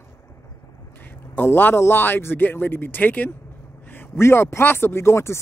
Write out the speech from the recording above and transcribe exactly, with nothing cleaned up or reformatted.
A lot of lives are getting ready to be taken. We are possibly going to